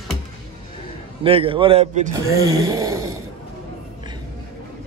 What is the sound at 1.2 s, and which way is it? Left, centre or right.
Speech, centre.